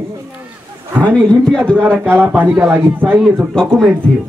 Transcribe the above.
हामी लिम्पियाधुरा र कालापानीका लागि चाहिने जो डकुमेन्ट थियो।